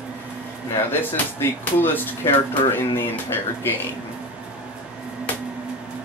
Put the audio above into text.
Now this is the coolest character in the entire game.